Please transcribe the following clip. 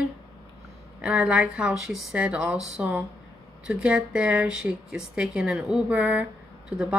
And I like how she said also to get there, she is taking an Uber to the